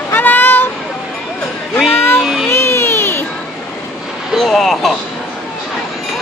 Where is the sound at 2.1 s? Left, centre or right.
Centre.